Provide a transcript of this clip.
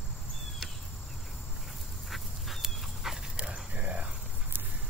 Good girl.